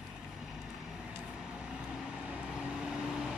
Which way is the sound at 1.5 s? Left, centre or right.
Centre.